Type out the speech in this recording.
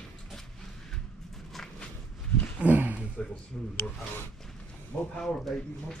Unicycle smooth, more power. More power, baby. More.